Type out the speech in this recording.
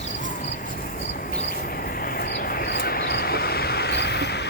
(no speech)